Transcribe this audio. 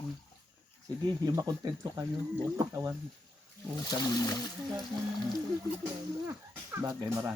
Sige, yung makontento kayo, buong katawan. Buhusan ninyo. Bagay, marami.